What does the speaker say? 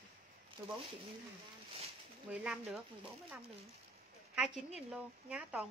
14 chị Như Hà. 15 được, 14 15 được. 29.000 luôn nhá, toàn.